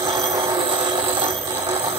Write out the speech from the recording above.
(no speech)